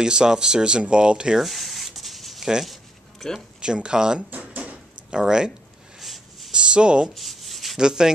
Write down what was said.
Police officers involved here. Okay. Okay. Jim Kahn. All right. So the thing